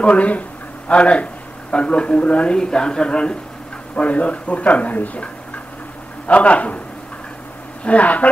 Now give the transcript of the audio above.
అనుకోండి, ఆడ కడుపులో కూడు రాని క్యాన్సర్ రాని వాడు ఏదో చూస్తాడు దాని విషయం అవకాశం ఉంది. కానీ అక్కడ.